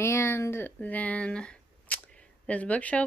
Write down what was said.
And then this bookshelf.